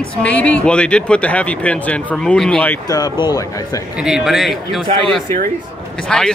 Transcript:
Maybe. Well, they did put the heavy pins in for Moonlight bowling, I think. Indeed, but hey, it was still series? His highest.